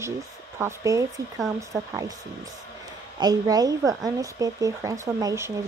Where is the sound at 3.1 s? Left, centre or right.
Centre.